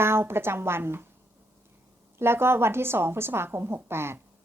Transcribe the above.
าวประจำวัน แล้วก็วันที่ 2 พฤษภาคม 68